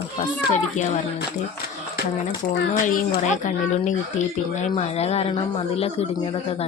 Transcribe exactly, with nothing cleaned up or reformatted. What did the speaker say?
First അടിക്കുക പറഞ്ഞിട്ട്. അങ്ങനെ പോകുന്ന വഴിയും കുറേ കണ്ണിലുണ്ണി കിട്ടി. പിന്നെ ഈ മഴ കാരണം മതിലൊക്കെ ഇടിഞ്ഞതൊക്കെ.